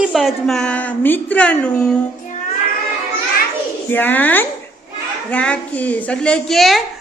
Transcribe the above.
મુસીબતમાં મિત્રનું ધ્યાન રાખીશ. એટલે કે.